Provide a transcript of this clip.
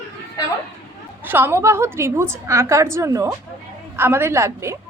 কেমন? সমবাহু ত্রিভুজ আঁকার জন্য আমাদের লাগবে।